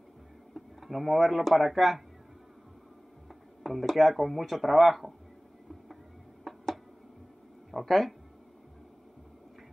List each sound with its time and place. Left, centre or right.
0.6 s speech: centre
3.6 s speech: centre
6.4 s a sound: centre
7.7 s speech: centre